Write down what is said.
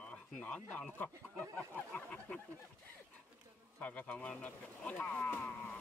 なんだあの格好。逆さまになって、おたー。